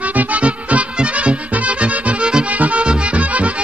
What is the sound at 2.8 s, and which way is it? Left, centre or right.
Music, right.